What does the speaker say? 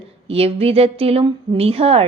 எவ்விதத்திலும் மிக.